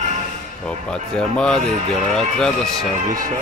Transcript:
O patria madre de la tradas.